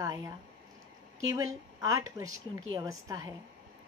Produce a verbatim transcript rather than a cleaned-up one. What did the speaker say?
आया। केवल आठ वर्ष की उनकी अवस्था है।